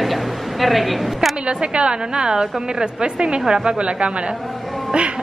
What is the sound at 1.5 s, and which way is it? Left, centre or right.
A woman's voice, right.